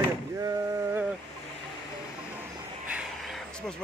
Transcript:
يا اصبر.